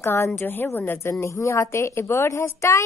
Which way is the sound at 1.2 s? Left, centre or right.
Left.